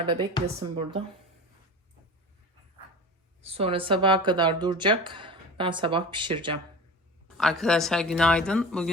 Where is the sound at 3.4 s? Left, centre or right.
Centre.